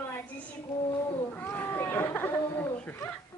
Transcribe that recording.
와주시고 그리고 또.